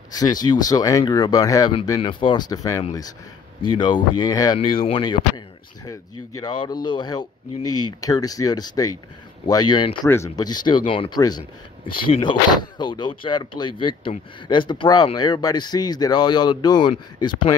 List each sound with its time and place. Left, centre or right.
0.1 s speech: centre